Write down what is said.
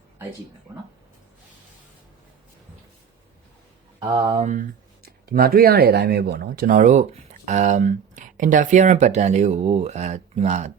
လိုက်ကြည့်မယ်ပေါ့နော်။ ဒီမှာတွေ့ရတဲ့အတိုင်းပဲပေါ့နော်ကျွန်တော်တို့ interference pattern လေးကိုအဲဒီမှာ